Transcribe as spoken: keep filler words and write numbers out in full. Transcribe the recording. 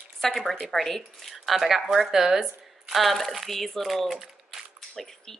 Second birthday party. Um, I got more of those. Um, these little like feet.